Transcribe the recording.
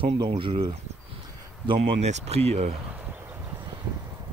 Dont mon esprit.